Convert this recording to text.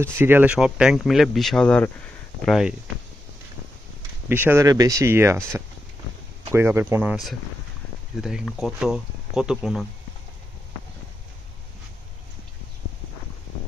সিরিয়ালে সব ট্যাঙ্ক মিলে 20,000, প্রায় 20,000-এর বেশি ইয়ে আছে, কই কাপের পোনা আছে। দেখেন কত কত পোনা।